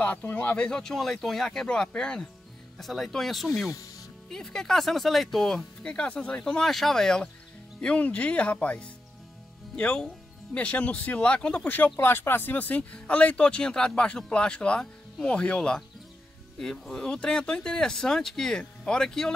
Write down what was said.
Uma vez eu tinha uma leitoinha, quebrou a perna, essa leitoinha sumiu. E fiquei caçando essa leitoa, não achava ela. E um dia, rapaz, eu mexendo no silo lá, quando eu puxei o plástico para cima assim, a leitoa tinha entrado debaixo do plástico lá, morreu lá. E o trem é tão interessante que a hora que eu